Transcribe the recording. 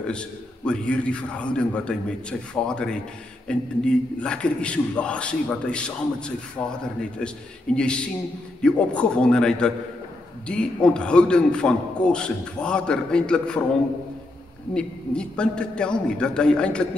Is oor hierdie verhouding wat hy met sy Vader het en in die lekker isolasie wat hy saam met sy Vader net is. En jy sien die opgewondenheid dat die onthouding van kos en water eintlik vir hom nie punte tel nie, dat hy eintlik